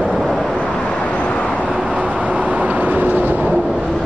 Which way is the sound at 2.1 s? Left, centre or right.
Right.